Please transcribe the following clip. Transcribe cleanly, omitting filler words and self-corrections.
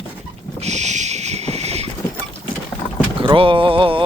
Крок.